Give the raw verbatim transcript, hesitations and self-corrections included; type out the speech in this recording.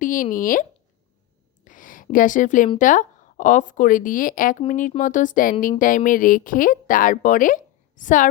নিয়ে গ্যাসের ফ্লেমটা অফ করে দিয়ে এক মিনিট মতো স্ট্যান্ডিং টাইমে রেখে তারপরে সার্ভ।